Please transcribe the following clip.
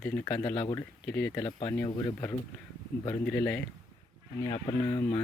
त्यांनी कांदा लागवड केलेली आहे, त्याला पाणी वगैरे भरून भरून दिलेलं आहे आणि आपण.